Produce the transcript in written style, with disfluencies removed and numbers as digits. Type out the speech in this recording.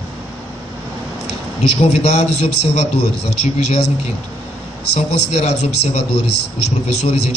Dos convidados e observadores, artigo 25º. São considerados observadores os professores em